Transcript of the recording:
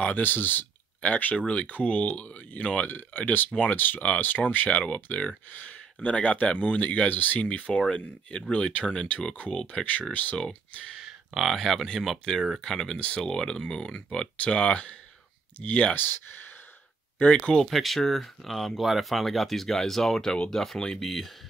This is actually really cool. You know, I just wanted Storm Shadow up there. And then I got that moon that you guys have seen before, and it really turned into a cool picture. So having him up there kind of in the silhouette of the moon. But yes, very cool picture. I'm glad I finally got these guys out. I will definitely be